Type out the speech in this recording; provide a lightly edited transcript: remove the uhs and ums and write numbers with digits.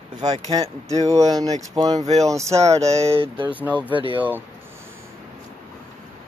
If I can't do an exploring video on Saturday, there's no video.